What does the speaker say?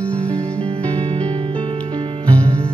(no speech)